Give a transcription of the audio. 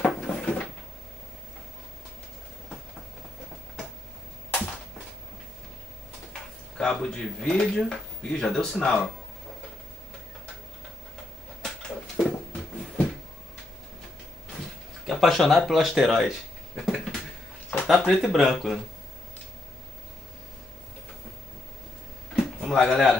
Cabo de vídeo. Ih, já deu sinal. Que apaixonado pelo asteroide. Só tá preto e branco, né? Vamos lá, galera.